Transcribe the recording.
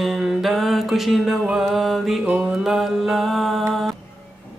Kushinda waliolala.